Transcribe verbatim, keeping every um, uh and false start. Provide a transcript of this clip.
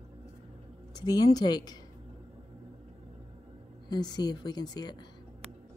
To the intake. Let's see if we can see it.